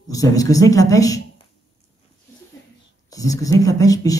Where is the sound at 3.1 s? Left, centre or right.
Centre.